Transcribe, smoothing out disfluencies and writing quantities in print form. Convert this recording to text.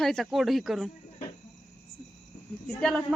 व्हायचा कोड ही करून. ती त्यालाच.